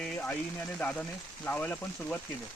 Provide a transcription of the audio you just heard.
आईने आणि दादाने लावायला पण सुरुवात केली.